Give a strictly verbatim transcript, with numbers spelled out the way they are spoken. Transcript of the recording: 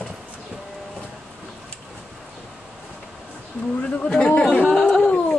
ボールどこだ。